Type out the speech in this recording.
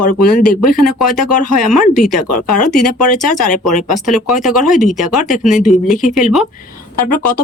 গড় গুণন দেখবো এখানে কয়টা গড় হয় আমার? দুইটা গড়, কারণ 3-এর পরে 4, 4-এর পরে 5, তাহলে কয়টা গড় হয়? দুইটা গড়। তো এখানে 2 লিখে ফেলবো। তারপর কত